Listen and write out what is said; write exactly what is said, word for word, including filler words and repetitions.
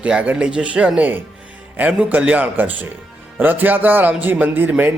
તે આગળ લઈ જશે અને એમનું કલ્યાણ કરશે. રથયાત્રા રામજી મંદિર મેઇન.